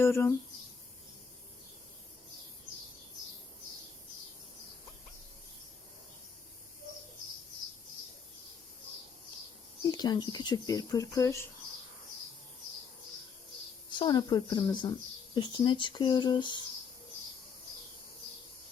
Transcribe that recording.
İlk önce küçük bir pırpır, sonra pırpırımızın üstüne çıkıyoruz.